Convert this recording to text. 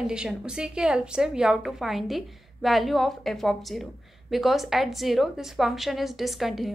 Condition, उसी के help से we have to find the value of f of 0, because at 0 this function is discontinuous.